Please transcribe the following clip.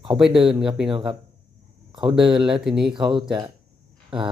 เขาไปเดินครับพี่น้องครับ เขาเดินแล้วทีนี้เขาจะ